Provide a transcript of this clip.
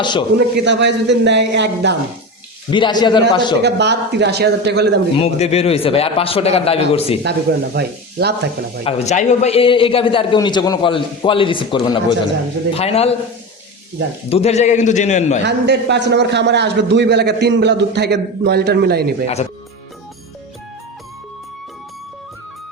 500। কোনো ক্রেতা ভাই যদি নেয় একদম 82,500। টাকা বাদ 83,000 টাকা হলে দাম দিতে। মুখ দিয়ে বের হয়েছে ভাই, আর 500 টাকার দাবি করছি। দাবি করেন না ভাই, লাভ থাকবে না ভাই। আর যাই হোক ভাই, এই গাভিতে আর কেউ নিচে কোনো কলই রিসিভ করবেন না প্রয়োজনে। যান, ফাইনাল যান। দুধের জায়গায় কিন্তু জেনুইন নয়। 100% আমার খামারে আসবে, দুই বেলাকে তিন বেলা দুধ থেকে 9 লিটার মিলাই নেবে। আচ্ছা।